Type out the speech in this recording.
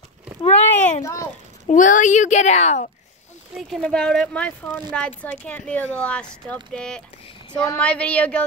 Ryan, No. Will you get out? I'm thinking about it. My phone died, so I can't do the last update. So when my video goes